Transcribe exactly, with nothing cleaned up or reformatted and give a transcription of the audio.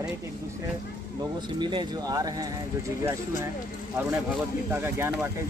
एक एक दूसरे लोगों से मिले जो आ रहे हैं, जो जिज्ञासु हैं, और उन्हें भगवत गीता का ज्ञान बांटें।